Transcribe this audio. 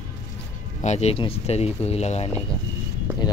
आज एक मिस्त्री को ही लगाने का।